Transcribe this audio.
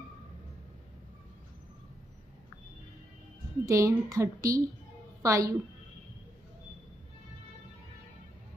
Then 35.